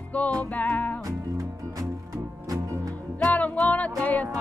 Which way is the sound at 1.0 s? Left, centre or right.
Right.